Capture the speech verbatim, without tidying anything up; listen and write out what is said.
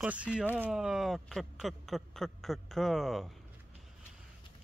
K, K, K, K, K, K.